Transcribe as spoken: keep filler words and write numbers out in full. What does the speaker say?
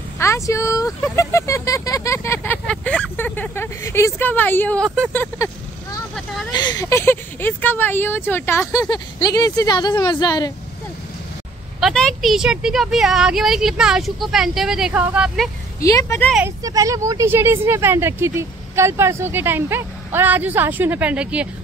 आशु इसका भाई है वो। हाँ, बता रहे। इसका भाई है वो छोटा, लेकिन इससे ज्यादा समझदार है। पता है एक टी शर्ट थी जो अभी आगे वाली क्लिप में आशु को पहनते हुए देखा होगा आपने, ये पता है इससे पहले वो टी शर्ट इसने पहन रखी थी कल परसों के टाइम पे, और आज उस आशु ने पहन रखी है।